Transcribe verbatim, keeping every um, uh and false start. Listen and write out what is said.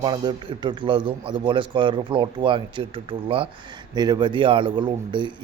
പണിത് ഇട്ടിട്ടുള്ളതും അതുപോലെ square plot വാങ്ങിച്ചിട്ടിട്ടുള്ള നിരവധി ആളുകളുണ്ട്.